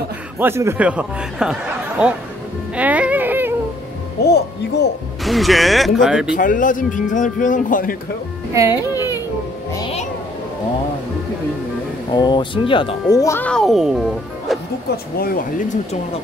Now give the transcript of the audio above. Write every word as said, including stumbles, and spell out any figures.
뭐 하시는 거예요? 어? 엥? 어? 이거 붕괴. 뭔가 그 갈비. 갈라진 빙산을 표현한 거 아닐까요? 엥? 아, 이렇게 돼 있네. 어, 신기하다. 오, 와우. 구독과 좋아요, 알림 설정하라고.